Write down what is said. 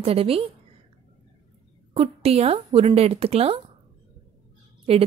தடவி குட்டியாக உருண்டை எடுத்துக்கலாம்.